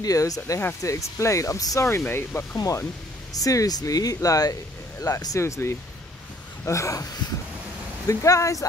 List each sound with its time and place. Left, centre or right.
0.0 s speech: left
1.9 s speech: left
2.5 s speech: left
8.1 s speech: left